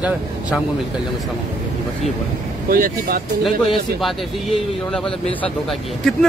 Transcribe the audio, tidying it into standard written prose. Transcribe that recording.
शाम को मिलकर जाऊँगा इस्लामाबाद, बस ये बोला। कोई ऐसी बात तो नहीं, कोई ऐसी बात ऐसी ये मतलब मेरे साथ धोखा किया। कितने?